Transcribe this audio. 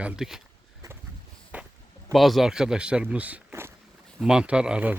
Geldik. Bazı arkadaşlarımız mantar aradı.